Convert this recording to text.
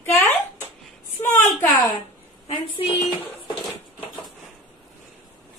Car, small car. And see.